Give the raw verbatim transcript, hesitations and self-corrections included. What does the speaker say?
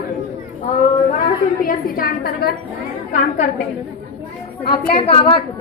वराळसिम P S सीच्या अंतर्गत काम करते. आपल्या गावात.